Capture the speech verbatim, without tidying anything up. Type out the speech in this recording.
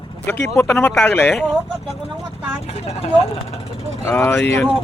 Kakipot na matagal eh. Oo, kapag ko ng mata. Ayun.